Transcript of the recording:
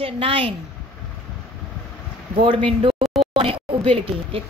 9, ગોળ મીંડું અને ઊભી લીટી. એક.